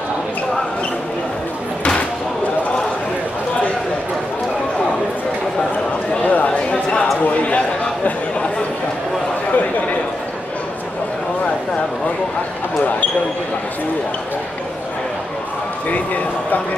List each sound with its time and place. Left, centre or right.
6.2 s chatter: left